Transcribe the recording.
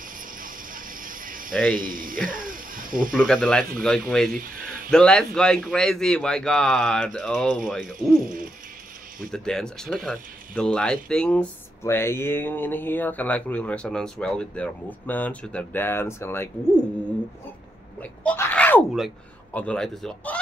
Hey, look at the lights going crazy. The lights going crazy, my god. Oh my god. Ooh, with the dance, actually, kind of the lightings playing in here can like really resonance well with their movements, with their dance, kind of like ooh, like wow, like all the light is like.